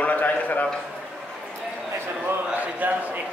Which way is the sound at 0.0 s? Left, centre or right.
Left.